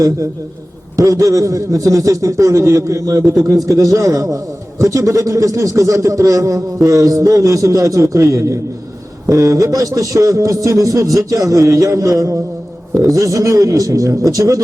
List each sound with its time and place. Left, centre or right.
0.9 s a man's voice: right